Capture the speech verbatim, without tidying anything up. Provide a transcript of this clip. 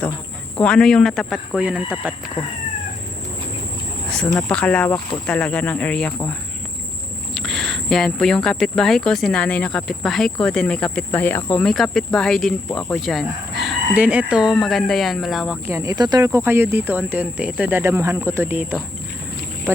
To. Kung ano yung natapat ko, yun ang tapat ko. So, napakalawak po talaga ng area ko. Yan po yung kapitbahay ko, si nanay na kapitbahay ko, then may kapitbahay ako. May kapitbahay din po ako dyan. Then ito, maganda yan, malawak yan. Ito tour ko kayo dito unti-unti. Ito, dadamuhan ko to dito.